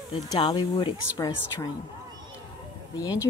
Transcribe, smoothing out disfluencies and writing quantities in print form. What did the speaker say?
The Dollywood Express train. The engine